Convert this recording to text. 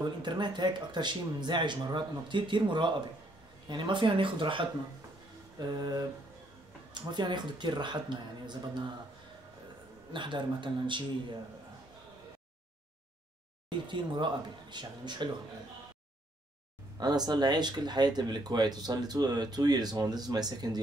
والإنترنت هيك أكثر شيء منزعج مرات انه كثير كثير مراقبة، يعني ما فينا ناخذ راحتنا، ما فينا ناخذ كثير راحتنا، يعني إذا بدنا نحضر مثلا شيء كثير كثير مراقبة، يعني الشغلة مش حلوة. أنا صار لي عايش كل حياتي بالكويت وصار لي 2 years هون. This is my second.